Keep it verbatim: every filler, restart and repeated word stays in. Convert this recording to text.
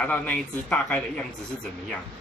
到那一只大概的样子是怎么样。